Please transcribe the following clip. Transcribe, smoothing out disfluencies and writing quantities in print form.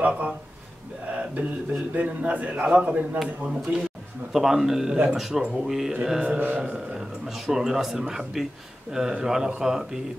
علاقة بين النازح، العلاقة بين النازح والمقيم. طبعا المشروع هو مشروع غراس المحبة، له علاقة.